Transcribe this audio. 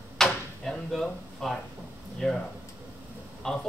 And 5. Yeah.